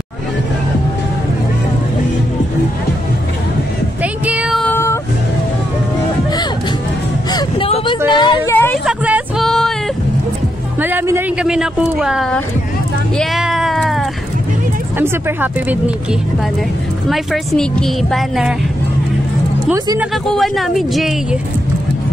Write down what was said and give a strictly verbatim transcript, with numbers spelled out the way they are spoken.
Thank you! Naubos na! Yay! Successful! Marami na rin kami nakuha. Yeah! I'm super happy with Ni-ki banner. My first Ni-ki banner. Mostly nakakuha namin, Jay.